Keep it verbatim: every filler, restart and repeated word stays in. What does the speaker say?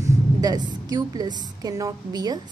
Thus Q plus cannot be a